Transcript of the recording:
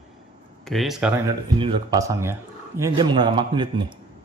Oke, sekarang ini udah kepasang ya. Ini dia menggunakan magnet nih.